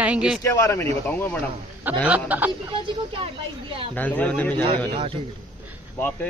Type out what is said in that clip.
आएंगे। इसके बारे में नहीं बताऊंगा मैडम। दीपिका जी को क्या एडवाइस दिया आपने? डांस दीवाने में जाने वाले। बाकी।